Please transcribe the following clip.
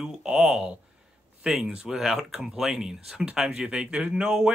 Do all things without complaining. Sometimes you think there's no way.